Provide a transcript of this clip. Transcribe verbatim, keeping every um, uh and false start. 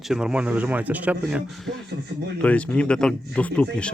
Чи нормально вижимається зчеплення. Тобто мені буде так доступніше.